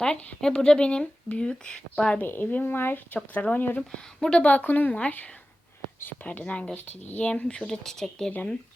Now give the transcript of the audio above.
Ve burada benim büyük Barbie evim var. Çok güzel oynuyorum. Burada balkonum var. Şu perdeden göstereyim. Şurada çiçeklerim.